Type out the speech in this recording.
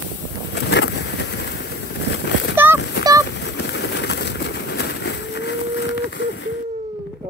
Stop, stop.